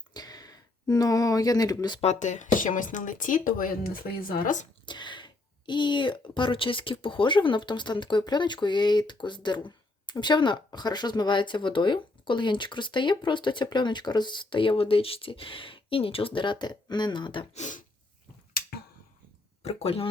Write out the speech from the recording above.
Но я не люблю спати з чимось на лиці, того я нанесла її зараз. І пару часиків похожу, вона потім стане такою пленочкою, я її таку здеру. Взагалі вона хорошо змивається водою. Колагенчик розтає, просто ця пленочка розтає в водичці, і нічого здирати не треба. Прикольно.